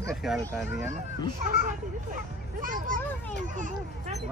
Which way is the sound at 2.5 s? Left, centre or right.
Right.